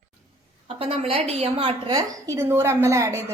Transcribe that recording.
അപ്പം നമ്മൾ DM water 200 ml add.